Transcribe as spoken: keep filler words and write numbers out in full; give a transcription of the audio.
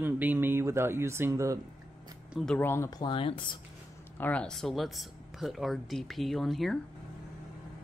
Wouldn't be me without using the, the wrong appliance. All right, so let's put our D P on here.